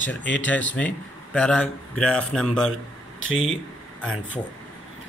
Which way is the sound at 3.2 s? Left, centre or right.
Left.